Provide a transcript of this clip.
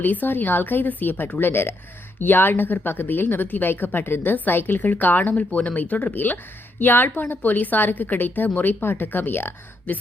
போலீசாரினால் கைது செய்யப்பட்டுள்ளனர். யாழ்நகர் பகுதியில் நிறுத்தி வைக்கப்பட்டிருந்த சைக்கிள்கள் காணாமல் போனமை தொடர்பில் யாழ்ப்பாண போலீசாருக்கு கிடைத்த முறைப்பாட்டுக்கமைய.